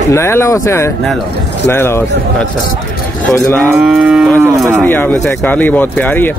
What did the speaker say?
नया लाहौर से आए? नया लाहौर से। अच्छा, तो जनाब माशाअल्लाह बछड़ी आपने चेक कर ली, बहुत प्यारी है।